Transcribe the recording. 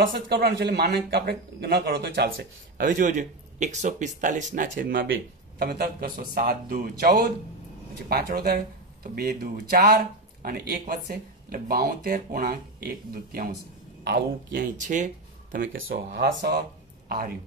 Plus જ કરવાનું છે, એટલે માનાંક આપણે ન કરો તો ચાલશે. હવે જોજો, 145ના છેદમાં 2, તમે તરત કરશો 7 દુ 14, પછી 5 થાય તો 2 દુ 4 અને 1 વધશે, એટલે 72.1 દુત્યાંશ. આવું ક્યાંય છે? તમે કહેશો હા સર, આ રહ્યું.